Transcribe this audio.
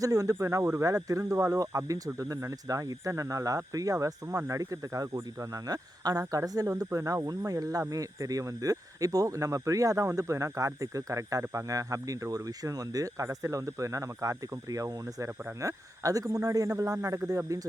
அஞ்சலி வந்து பார்த்தீங்கன்னா ஒரு வேளை திருந்துவாளோ அப்படின்னு சொல்லிட்டு வந்து நினச்சி தான் இத்தனை நாளாக பிரியாவை சும்மா நடிக்கிறதுக்காக கூட்டிகிட்டு வந்தாங்க. ஆனால் கடைசியில் வந்து பார்த்தீங்கன்னா உண்மை எல்லாமே தெரிய வந்து இப்போது நம்ம பிரியா தான் வந்து பார்த்தீங்கன்னா கார்த்திக்கு கரெக்டாக இருப்பாங்க அப்படின்ற ஒரு விஷயம் வந்து கடைசியில் வந்து பார்த்தீங்கன்னா நம்ம கார்த்திக்கும் பிரியாவும் ஒன்று சேர போகிறாங்க. அதுக்கு முன்னாடி என்னவெல்லாம் நடக்குது அப்படின்னு.